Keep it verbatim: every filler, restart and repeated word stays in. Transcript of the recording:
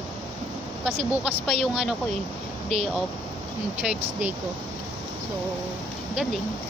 Kasi bukas pa yung ano ko eh, day off, yung church day ko. So, galing.